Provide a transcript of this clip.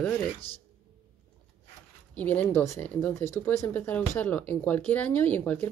Y vienen 12. Entonces tú puedes empezar a usarlo en cualquier año y en cualquier